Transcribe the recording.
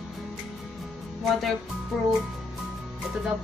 Waterproof. Ito daw.